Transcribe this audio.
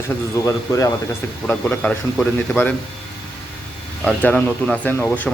সাথে যোগাযোগ করে আমাদের কাছ থেকে প্রোডাক্টগুলো কালেকশন করে নিতে পারেন। আর যারা নতুন আছেন, অবশ্যই।